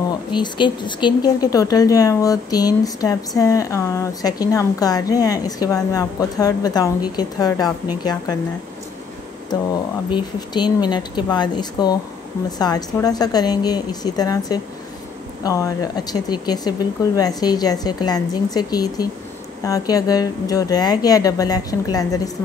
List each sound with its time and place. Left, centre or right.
0.3 s speech: centre
10.1 s speech: centre